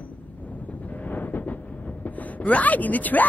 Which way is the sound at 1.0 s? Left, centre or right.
Left.